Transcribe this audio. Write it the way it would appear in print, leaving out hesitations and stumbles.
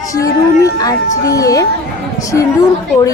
চিরুনি আঁচড়িয়ে সিঁদুর।